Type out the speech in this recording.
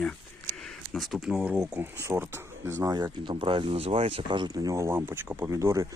Наступного року сорт, не знаю, як він там правильно називається, кажуть на нього лампочка. Помідори.